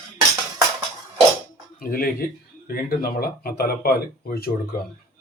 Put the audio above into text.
ഇതിലേക്ക് വീണ്ടും നമ്മൾ ആ തലപ്പാൽ ഒഴിച്ചു കൊടുക്കുകയാണ്.